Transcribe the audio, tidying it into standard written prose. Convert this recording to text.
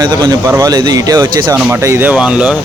అయితే కొంచెం పర్వాలేదు, ఇటే వచ్చేసాం అనమాట ఇదే వాన్లో.